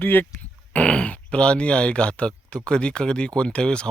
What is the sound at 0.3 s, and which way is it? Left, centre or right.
Speech, left.